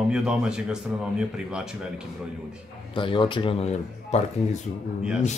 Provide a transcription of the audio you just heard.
Domaće gastronomije privlači veliki broj ljudi. Da, i očigledno, jer parkingi su,